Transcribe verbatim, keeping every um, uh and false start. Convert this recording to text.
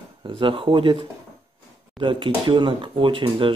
Заходит. Да, китенок очень даже.